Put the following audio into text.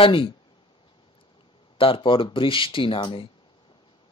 জানি। তারপর বৃষ্টি নামে।